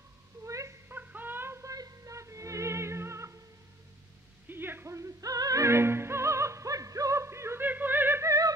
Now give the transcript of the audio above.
Questa casa è la mia. Chi è contento qua giù più di quel che io.